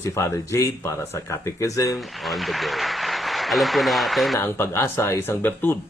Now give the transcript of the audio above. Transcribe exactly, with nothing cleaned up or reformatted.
Si Father Jade para sa Catechism on the Go. Alam po natin na ang pag-asa ay isang bertud.